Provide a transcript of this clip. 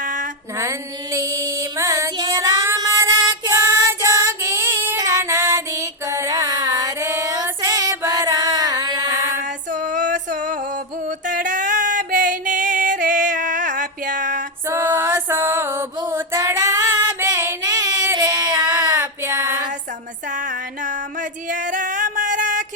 નંદી મધ્ય રામ રાખ્યો, જોગીડાના દીકરા રે સે ભરાણા. સો સો ભૂતડા બેને રે આપ્યા. સો સો ભૂતડા બેને રે આપ્યા. શમશાન મજિયા રામ.